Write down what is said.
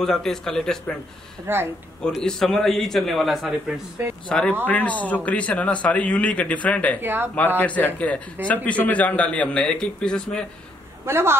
जाते हैं इसका latest print. Right. और इस समर यही चलने वाला है। सारे प्रिंट्स जो क्रिएशन है ना, सारे यूनिक है, डिफरेंट है, मार्केट से हटके है। सब पीसों में जान डाली हमने, एक एक पीसेस में। मतलब।